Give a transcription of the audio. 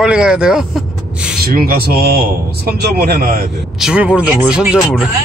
빨리 가야 돼요? 지금 가서 선점을 해놔야 돼. 집을 보는데 뭘 선점을 해?